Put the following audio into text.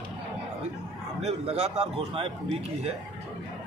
अभी हमने लगातार घोषणाएं पूरी की है।